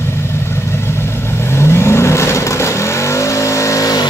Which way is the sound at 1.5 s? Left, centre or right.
Left.